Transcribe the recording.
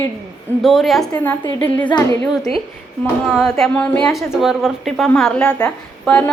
दोरी असते ना, ती ढिल्ली झालेली होती. मग त्यामुळे मी अशाच वरवर टिपा मारल्या होत्या, पण.